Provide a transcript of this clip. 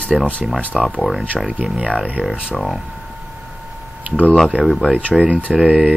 They don't see my stop order and try to get me out of here. So good luck everybody trading today.